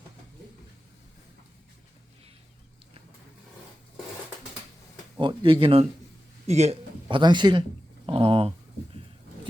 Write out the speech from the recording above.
여기는 이게 화장실.